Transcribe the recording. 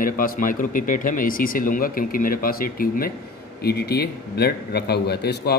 मेरे पास micro pipette है, मैं इसी से लूँगा क्योंकि मेरे पास ये ट्यूब में EDTA blood रखा हुआ है। तो इसको